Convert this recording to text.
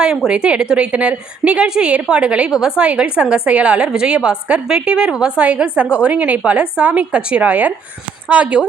குறித்து எடுத்துரைத்தனர். நிகழ்ச்சி ஏற்பாடுகளை விவசாயிகள் சங்க செயலாளர் விஜயபாஸ்கர், வெட்டிவேர் விவசாயிகள் சங்க ஒருங்கிணைப்பாளர் சாமி கச்சிராயர் ஆகியோர்